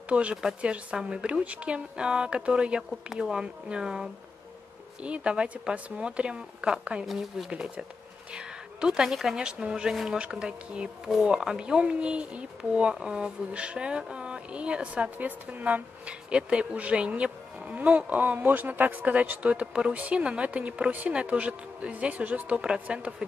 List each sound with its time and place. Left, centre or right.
0.1 s speech: centre
7.1 s a woman's voice: centre
11.1 s speech: centre